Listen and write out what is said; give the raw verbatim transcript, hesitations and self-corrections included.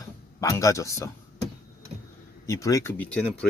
망가졌어. 이 브레이크 밑에는 브레이크.